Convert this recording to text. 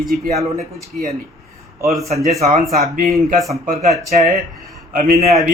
BJP वालों ने कुछ KIA नहीं। और संजय सावंत साहब भी, इनका संपर्क अच्छा है। अभी ने अभी।